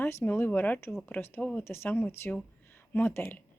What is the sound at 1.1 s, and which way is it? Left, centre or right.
Speech, left.